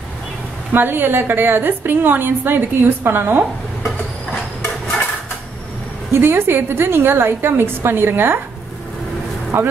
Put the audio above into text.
மல்லி இலை கிடையாது, ஸ்ப்ரிங் ஆனியன்ஸ் தான் இதுக்கு யூஸ் பண்ணணும். இதையும் சேர்த்துட்டு நீங்கள் லைட்டாக மிக்ஸ் பண்ணிடுங்க.